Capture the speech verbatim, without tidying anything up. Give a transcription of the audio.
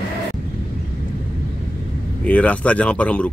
ये रास्ता जहां पर हम रुके।